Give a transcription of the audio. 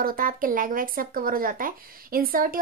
होता है, आपके लेग वेग सब कवर हो जाता है। इंसर्ट।